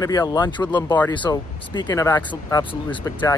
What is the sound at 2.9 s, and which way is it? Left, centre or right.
Speech, centre.